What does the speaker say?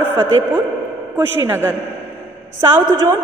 Fatehpur, Kushinagar. South zone.